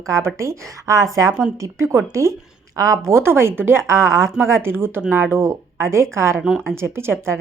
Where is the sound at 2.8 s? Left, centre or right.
Right.